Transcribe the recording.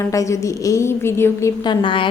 যদি এই ভিডিও ক্লিপটা না।